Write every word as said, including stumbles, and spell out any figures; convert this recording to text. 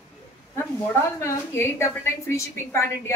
Ma'am, modal ma'am, eight double nine free shipping pan India.